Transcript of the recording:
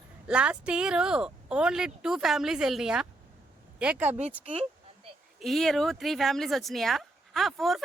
Last year only 2 families వెళ్ళినాయా ఏక బీచ్కి? ఈ ఇయర్ 3 ఫ్యామిలీస్ వచ్చినాయా? 4.